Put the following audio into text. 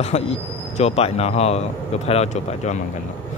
900，然后有拍到900，就还蛮感动。